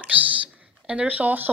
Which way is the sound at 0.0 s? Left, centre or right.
Right.